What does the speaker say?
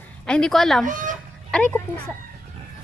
Ay, hindi ko alam. Aray ko pusa.